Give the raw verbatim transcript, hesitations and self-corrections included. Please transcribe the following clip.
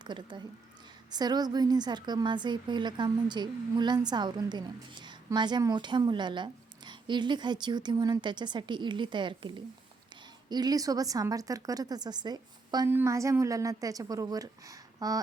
करत आहे. सर्वच गृहिणींसारखं माझंही पहिलं काम म्हणजे मुलांचं आवरून देणे. माझ्या मोठ्या मुलाला इडली खायची होती म्हणून त्याच्यासाठी इडली तयार केली. इडलीसोबत सांबार तर करतच असते, पण माझ्या मुलांना त्याच्याबरोबर.